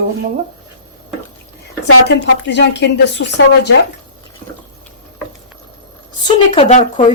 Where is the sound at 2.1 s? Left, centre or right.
Left.